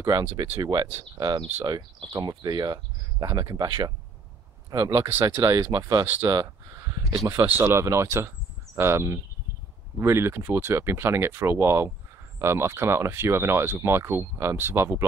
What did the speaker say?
The ground's a bit too wet, so I've gone with the hammock and basher. Like I say, today is my first solo overnighter. Really looking forward to it. I've been planning it for a while. I've come out on a few overnighters with Michael, Survival Blog.